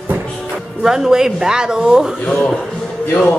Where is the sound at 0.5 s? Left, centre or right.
Centre.